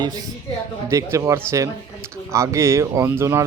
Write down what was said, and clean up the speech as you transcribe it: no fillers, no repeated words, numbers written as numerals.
দেখতে পাচ্ছেন, আগে অঞ্জনার।